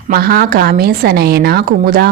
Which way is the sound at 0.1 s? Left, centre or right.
Right.